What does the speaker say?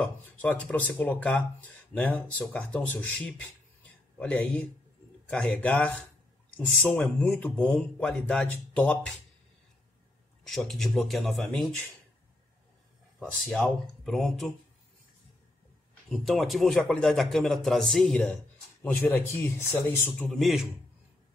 Só aqui para você colocar, né, seu cartão, seu chip. Olha aí, carregar. O som é muito bom, qualidade top. Deixa eu aqui desbloquear novamente. Facial, pronto. Então aqui vamos ver a qualidade da câmera traseira. Vamos ver aqui se ela é isso tudo mesmo.